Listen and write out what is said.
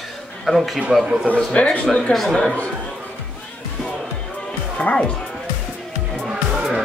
I don't keep up with it as much as I They actually look kind of used to. nice. Come on. Yeah.